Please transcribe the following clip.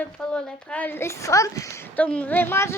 Випало неправильний сон, то ви можете.